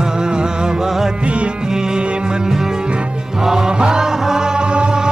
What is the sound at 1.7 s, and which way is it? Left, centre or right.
Music, centre.